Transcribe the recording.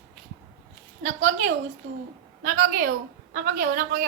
नको घेऊस तू, नको घेऊ, नको घेऊ, नको घेऊ.